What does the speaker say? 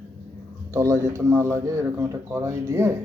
তলায় যাতে না লাগে এরকম একটা কড়াই দিয়ে।